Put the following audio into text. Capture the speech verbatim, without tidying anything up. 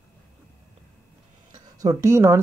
So T நான்.